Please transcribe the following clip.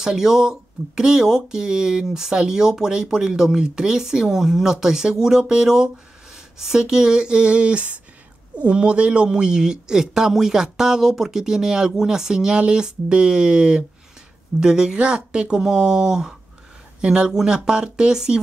Salió, creo que salió por ahí por el 2013, no estoy seguro, pero sé que es un modelo está muy gastado porque tiene algunas señales de desgaste como en algunas partes. Y